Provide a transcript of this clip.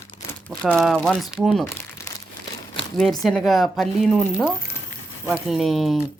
ఒక 1 స్పూను వేరుశనగ పల్లీ నూనెలో వాటిని.